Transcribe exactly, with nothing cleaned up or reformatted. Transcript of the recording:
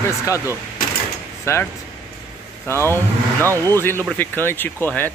Pescador, certo? Então, não usem lubrificante correto.